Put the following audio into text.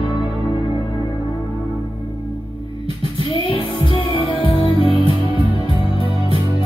Tasted honey.